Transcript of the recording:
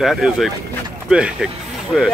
That is a big fish.